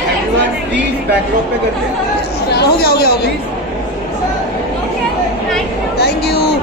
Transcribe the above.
Everyone please backdrop पे करते हैं। हो गया, हो गया, हो गया। Thank you.